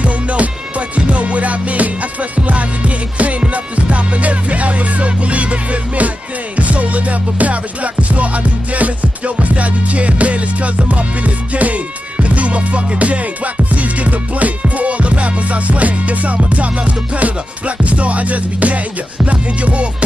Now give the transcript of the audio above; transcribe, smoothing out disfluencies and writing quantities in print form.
Don't know, but you know what I mean. I specialize in getting cream enough to stop a If you ever so believe in me, your soul will never perish. Black the star, I do damage. Yo, my style you can't manage, 'cause I'm up in this game to do my fucking thing. Whack MCs get the blame for all the rappers I slay. Yes, I'm a top-notch competitor. Black the star, I just be getting you, knocking you off.